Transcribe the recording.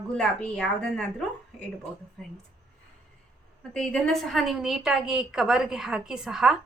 ಗುಲಾಬಿ ಯಾವುದನ್ನಾದರೂ ಇಡ್ಬೋದು ಫ್ರೆಂಡ್ಸ್. ಮತ್ತು ಇದನ್ನು ಸಹ ನೀವು ನೀಟಾಗಿ ಕವರ್ಗೆ ಹಾಕಿ ಸಹ.